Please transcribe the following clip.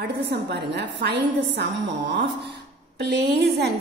அடுத்த some பாருங்க. Find the sum of place and